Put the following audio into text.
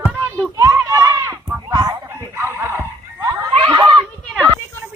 ঢুকে।